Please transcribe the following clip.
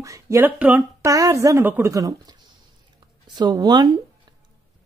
Electron பேர்ஸாக நம்ம கொடுக்கணும். So 1.